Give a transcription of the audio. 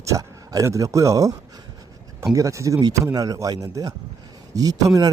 자, 알려드렸고요. 번개같이 지금 2터미널 와 있는데요. 2터미널.